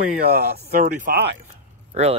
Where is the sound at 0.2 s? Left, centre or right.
Right.